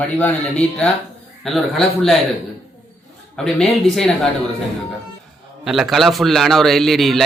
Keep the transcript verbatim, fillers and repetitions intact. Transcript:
வடிவாக நல்ல நீட்டாக நல்ல ஒரு கலர்ஃபுல்லாக இருக்குது. அப்படியே மேல் டிசைனை காட்டுங்க ஒரு சைடு இருக்கா. நல்ல கலர்ஃபுல்லான ஒரு எல்இடி.